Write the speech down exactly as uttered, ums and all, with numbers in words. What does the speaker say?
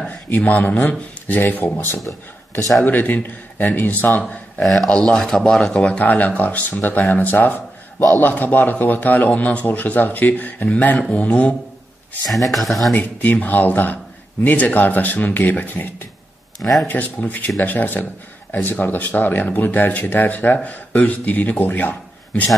İmanının zəif olmasıdır. Təsəvvür edin, yəni insan Allah Təbaraka və Teala qarşısında dayanacaq və Allah Təbaraka və Teala ondan soruşacaq ki, yəni mən onu sənə qadağan etdiyim halda necə qardaşının qeybətini etdin? Hər kəs bunu fikirləşərsə, əziz qardaşlar, yəni bunu dərk edərsə, öz dilini qoruyar.